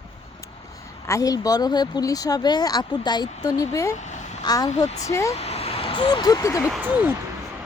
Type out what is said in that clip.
আহিল বড় হয়ে পুলিশ হবে, আপুর দায়িত্ব নিবে, আর হচ্ছে চুর ধরতে যাবে, চুর।